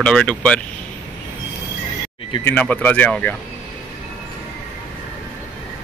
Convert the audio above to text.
फटाफट ऊपर, क्योंकि कितना पतला जिहा हो गया।